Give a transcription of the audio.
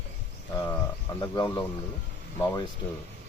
Under గ్రౌండ్లో ఉన్నాడు Maoist.